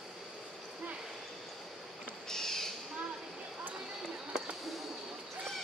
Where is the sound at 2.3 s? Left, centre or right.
Centre.